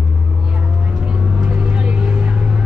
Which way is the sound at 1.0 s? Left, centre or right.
Right.